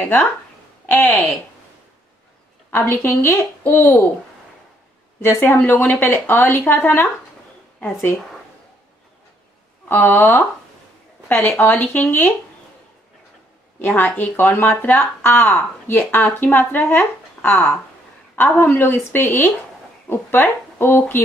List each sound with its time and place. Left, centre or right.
0.8 s speech: left
2.7 s speech: left
5.2 s speech: left
9.8 s speech: left
11.2 s speech: left
13.7 s speech: left